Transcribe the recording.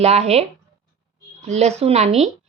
आहे लसूण आणि.